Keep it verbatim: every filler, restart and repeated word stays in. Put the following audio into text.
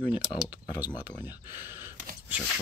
А от разматывания. Сейчас.